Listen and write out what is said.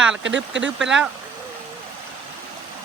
กระดึบกระดึบไปแล้ว